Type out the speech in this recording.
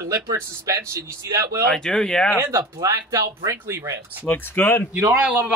Lippert suspension. You see that, Will? I do, yeah. And the blacked out Brinkley rims. Looks good. You know what I love about